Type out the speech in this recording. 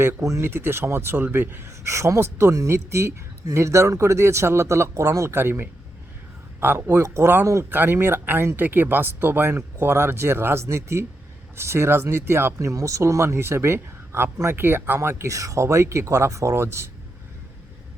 কোন নীতিতে সমাজ চলবে, সমস্ত নীতি নির্ধারণ করে দিয়েছে আল্লাহ তাআলা কোরআনুল কারিমে। আর ওই কোরআনুল কারিমের আইনটাকে বাস্তবায়ন করার যে রাজনীতি, সে রাজনীতি আপনি মুসলমান হিসেবে আপনাকে, আমাকে, সবাইকে করা ফরজ।